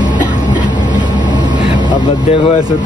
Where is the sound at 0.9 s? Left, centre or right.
Centre.